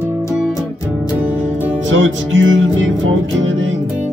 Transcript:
So excuse me for getting.